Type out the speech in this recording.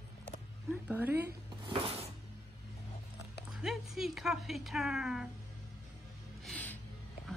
Hi, buddy. Clipsy coffee time.